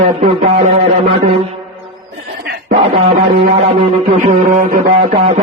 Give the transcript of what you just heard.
বিদ্যালয়ের মাঠে পাতাবাড়ি আলামিন কিশোর যুবক।